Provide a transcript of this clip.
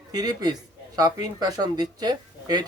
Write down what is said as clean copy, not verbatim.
Three piece Shafin fashion দিচ্ছে। এই।